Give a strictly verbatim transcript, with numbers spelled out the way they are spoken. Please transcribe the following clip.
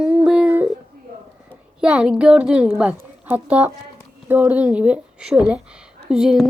Yani gördüğünüz gibi bak. Hatta gördüğünüz gibi şöyle üzerinde.